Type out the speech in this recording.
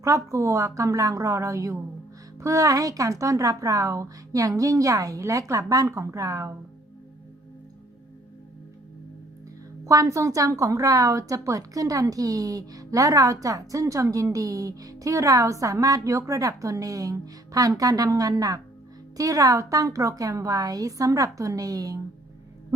ครอบครัวกำลังรอเราอยู่ เพื่อให้การต้อนรับเราอย่างยิ่งใหญ่และกลับบ้านของเรา ความทรงจำของเราจะเปิดขึ้นทันที และเราจะชื่นชมยินดีที่เราสามารถยกระดับตนเอง ผ่านการทำงานหนัก ที่เราตั้งโปรแกรมไว้สำหรับตนเอง